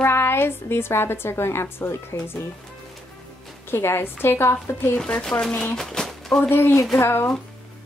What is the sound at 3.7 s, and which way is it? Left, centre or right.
Speech, left.